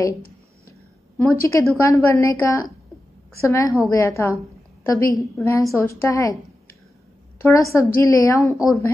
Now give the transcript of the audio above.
मोची के दुकान भरने का समय हो गया था। तभी वह सोचता है, थोड़ा सब्जी ले आऊं, और वह।